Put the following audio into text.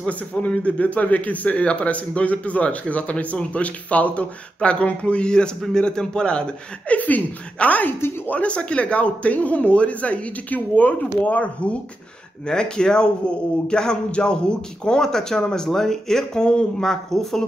Se você for no IMDb, tu vai ver que aparece em dois episódios, que exatamente são os dois que faltam para concluir essa primeira temporada. Enfim, olha só que legal, tem rumores aí de que World War Hulk, né, que é o Guerra Mundial Hulk, com a Tatiana Maslany e com o Mark Ruffalo,